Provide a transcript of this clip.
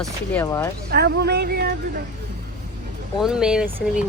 Fasulye var. Aa, bu meyve adı da. Onun meyvesini bilmiyorum.